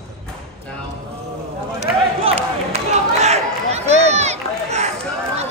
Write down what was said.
Down.